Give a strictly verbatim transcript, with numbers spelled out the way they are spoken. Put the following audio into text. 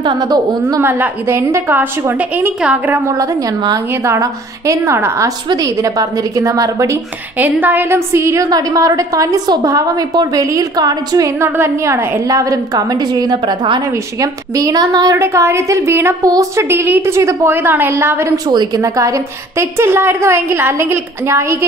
തന്നതോ ഒന്നുമല്ല, ഇത് എന്റെ കാശ് കൊണ്ട് എനിക്ക് ആഗ്രഹമുള്ളത് ഞാൻ വാങ്ങിയതാണ് എന്നാണ് അശ്വതി ഇതിന് പറഞ്ഞിരിക്കുന്ന മറുപടി. എന്തായാലും സീരിയൽ നടിമാരുടെ തനി സ്വഭാവം ഇപ്പോൾ വെളിയിൽ കാണിച്ചു എന്നുള്ളത് തന്നെയാണ് എല്ലാവരും കമന്റ് ചെയ്യുന്ന പ്രധാന വിഷയം. വീണ നായരുടെ കാര്യത്തിൽ വീണ പോസ്റ്റ് ഡിലീറ്റ് ചെയ്ത് പോയതാണ് എല്ലാവരും ചോദിക്കുന്ന കാര്യം. തെറ്റില്ലായിരുന്നുവെങ്കിൽ അല്ലെങ്കിൽ ന്യായീകരിക്കാൻ